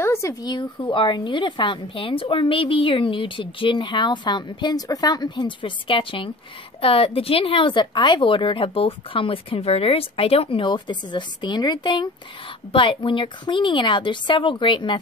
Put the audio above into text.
Those of you who are new to fountain pens, or maybe you're new to Jinhao fountain pens or fountain pens for sketching, the Jinhaos that I've ordered have both come with converters. I don't know if this is a standard thing, but when you're cleaning it out, there's several great methods.